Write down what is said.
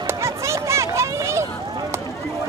Now take that, Katie!